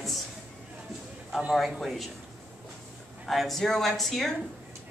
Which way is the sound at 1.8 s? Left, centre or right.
Centre.